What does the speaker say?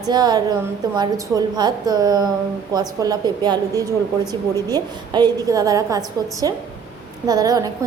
আর তোমার ঝোল ভাত, কাঁচকলা পেঁপে আলু দিয়ে ঝোল করেছি বড়ি দিয়ে। আর এইদিকে দাদারা কাজ করছে, দাদারা অনেকক্ষণ।